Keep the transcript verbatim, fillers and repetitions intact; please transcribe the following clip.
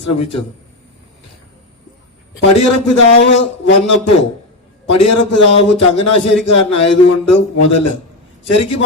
ശ്രമിച്ചത്. പടിയറ പിതാവ് വന്നപ്പോ, പടിയറ പിതാവ് ചങ്ങനാശ്ശേരിക്കാരനായതുകൊണ്ട് മുതല് ശരിക്കും.